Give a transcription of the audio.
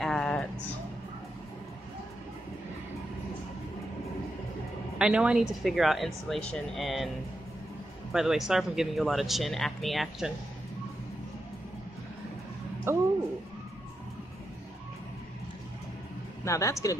At, I know I need to figure out insulation and, by the way, sorry if I'm giving you a lot of chin acne action. Oh, now that's going to